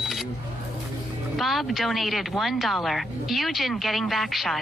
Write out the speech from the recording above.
Bob donated $1. Yujin getting backshot.